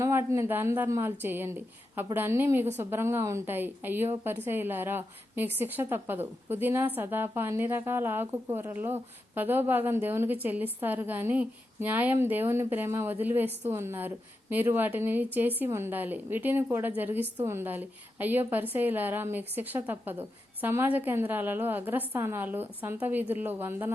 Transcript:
వాటిని దాన ధర్మాలు చేయండి. అప్పుడు అన్నీ మీకు శుభ్రంగా ఉంటాయి. అయ్యో పరిసయ్యులారా, మీకు శిక్ష తప్పదు. పుదీనా, సదాప అన్ని రకాల ఆకుకూరల్లో 10వ భాగం దేవునికి చెల్లిస్తారు గాని న్యాయం, దేవుని ప్రేమ వదిలివేస్తూ ఉన్నారు. మీరు వాటిని చేసి ఉండాలి, వీటిని కూడా జరిగిస్తూ ఉండాలి. అయ్యో పరిసయ్యులారా, మీకు శిక్ష తప్పదు. సమాజ కేంద్రాలలో అగ్రస్థానాలు, సంత వీధుల్లో వందనాలు.